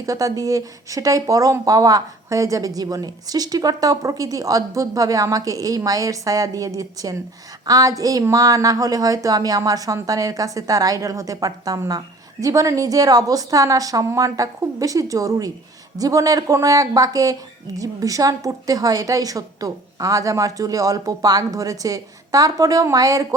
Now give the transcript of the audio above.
দিয়ে সেটাই পরম পাওয়া হয়ে যাবে জীবনে। সৃষ্টিকর্তা ও প্রকৃতি অদ্ভুতভাবে আমাকে এই মায়ের ছায়া দিয়ে দিচ্ছেন। আজ এই মা না হলে হয়তো আমি আমার সন্তানের কাছে তার আইডল হতে পারতাম না। জীবনে নিজের অবস্থান আর সম্মানটা খুব বেশি জরুরি। জীবনের কোনো এক বাঁকে ভীষণ পুড়তে হয়, এটাই সত্য। আজ আমার চুলে অল্প পাক ধরেছে, তারপরেও মায়ের।